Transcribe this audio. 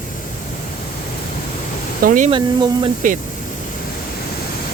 ตรงนี้มันมุมมันปิด